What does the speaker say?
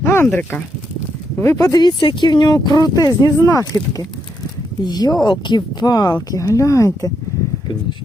Андрика, ви подивіться, які в нього крутезні знахідки. Йолки-палки, гляньте. Конечно.